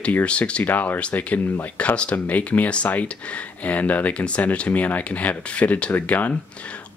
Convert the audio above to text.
Or $60, they can like custom make me a sight, and they can send it to me and I can have it fitted to the gun.